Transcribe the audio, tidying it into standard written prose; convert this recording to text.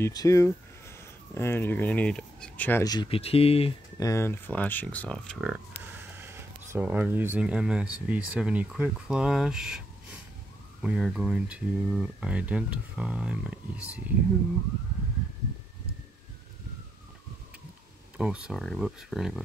2, and you're going to need ChatGPT and flashing software. So I'm using MSV70 Quick Flash. We are going to identify my ECU. Oh, sorry, whoops, we're going to go